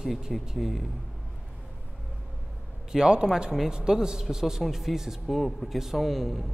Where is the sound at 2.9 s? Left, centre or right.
Centre.